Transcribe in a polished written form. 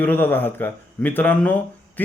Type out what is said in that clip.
विरोधात आहात का? मित्रांनो.